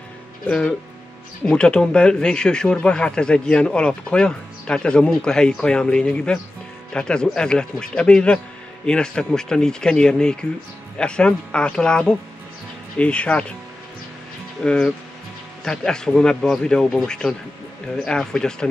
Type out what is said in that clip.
Mutatom be végső sorban, hát ez egy ilyen alapkaja, tehát ez a munkahelyi kajám lényegében, tehát ez lett most ebédre. Én ezt mostan így kenyér nélkül eszem általában, és hát tehát ezt fogom ebbe a videóba mostan elfogyasztani.